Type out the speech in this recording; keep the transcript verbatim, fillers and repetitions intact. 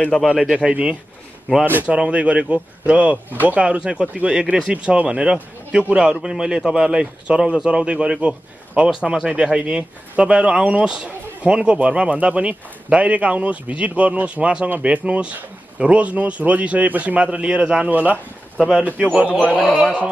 तपाईँहरूलाई देखाइदिएँ उहाँहरूले चराउँदै गरेको र बोकाहरू चाहिँ कतिको एग्रेसिभ छ भनेर त्यो कुराहरू पनि मैले तपाईँहरूलाई चराउँदा चराउँदै गरेको अवस्थामा चाहिँ देखाइदिएँ। तपाईँहरू आउनुहोस्, फोनको भरमा भन्दा पनि डाइरेक्ट आउनुहोस्, भिजिट गर्नुहोस्, उहाँसँग भेट्नुहोस्, रोज्नुहोस्, रोजिसकेपछि मात्र लिएर जानु होला। तपाईँहरूले त्यो गर्नुभयो भने उहाँसँग।